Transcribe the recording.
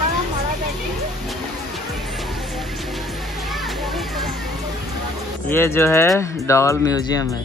ये जो है डॉल म्यूजियम है।